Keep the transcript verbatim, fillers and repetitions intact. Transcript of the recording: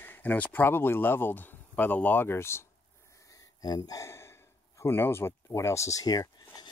And it was probably leveled by the loggers. And who knows what, what else is here.